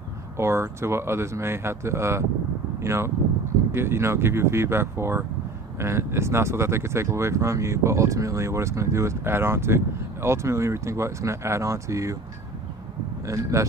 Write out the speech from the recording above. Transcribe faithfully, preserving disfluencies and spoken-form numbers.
or to what others may have to, uh, you know, get, you know, give you feedback for. And it's not so that they could take away from you, but ultimately what it's gonna do is add on to, ultimately, when you think about it, it's gonna add on to you. And that's